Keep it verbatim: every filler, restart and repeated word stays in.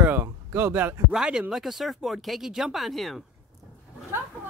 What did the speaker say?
Go, Bella. Ride him like a surfboard, Keiki. Jump on him. Jump.